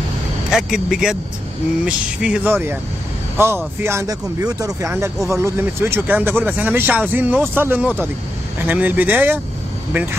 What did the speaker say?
اتاكد بجد، مش فيه هزار يعني. في عندك كمبيوتر وفي عندك overload limit switch والكلام ده كله، بس إحنا مش عاوزين نوصل للنقطة دي. إحنا من البداية.